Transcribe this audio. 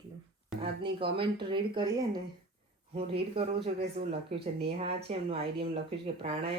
આજની comment read કરીએ ને, હું રીડ કરું છું કે શું લખ્યું છે. નેહા છે, એમનું આઈડી એમ લખ્યું છે કે પ્રાણાયામ.